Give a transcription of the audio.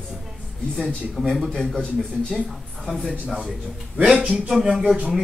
2cm. 그럼 M부터 N까지 몇 cm? 3cm 나오겠죠. 왜 중점 연결 정리?